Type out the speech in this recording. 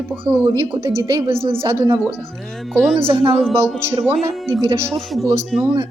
Похилого віку та дітей везли ззаду на возах. Колону загнали в балку Червона, де біля шурфу було встановлено.